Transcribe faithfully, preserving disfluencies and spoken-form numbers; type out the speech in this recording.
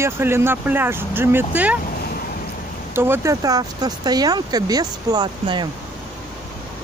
Ехали на пляж Джемете, то вот эта автостоянка бесплатная.